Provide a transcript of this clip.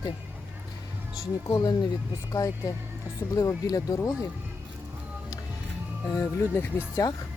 Що ніколи не відпускайте, особливо біля дороги, в людних місцях.